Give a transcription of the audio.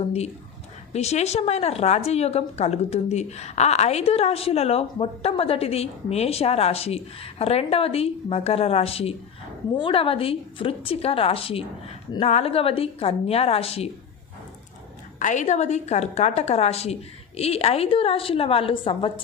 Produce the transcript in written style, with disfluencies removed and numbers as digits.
విశేషమైన రాజయోగం కలుగుతుంది. ఆ 5 రాశులలో మొట్టమొదటిది మేష రాశి, రెండవది మకర రాశి, మూడవది వృశ్చిక రాశి, నాలుగవది కన్యా రాశి, ఐదవది కర్కాటక రాశి. ఈ 5 రాశుల వాళ్ళు.